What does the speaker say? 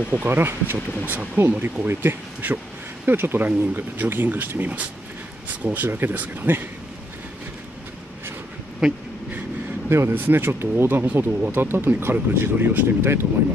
ここからちょっとこの柵を乗り越えて、よいしょ。ではちょっとランニング、ジョギングしてみます。少しだけですけどね。はい。ではですね、ちょっと横断歩道を渡った後に軽く自撮りをしてみたいと思います。